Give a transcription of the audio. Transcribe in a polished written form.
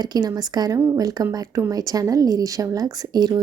అందరికీ నమస్కారం. Welcome back to my channel Nirisha vlogs. ఈరోజు.